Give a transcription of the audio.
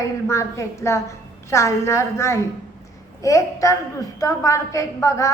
मार्केटला चालणार नाही. एक तर नुसतं मार्केट बघा.